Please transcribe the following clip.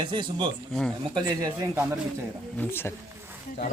సుబ్బు ముక్కలు చేసేసి ఇంకా అందరికి ఇచ్చేయరా. సరే.